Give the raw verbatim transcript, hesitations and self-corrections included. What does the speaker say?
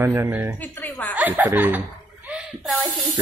Namanya nih? Fitri, Pak. Fitri. Rawasi.